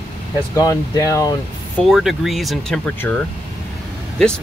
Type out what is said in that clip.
Has gone down 4 degrees in temperature. This